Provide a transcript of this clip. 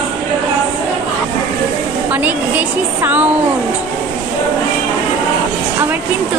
অনেক বেশি সাউন্ড। আমার কিন্তু।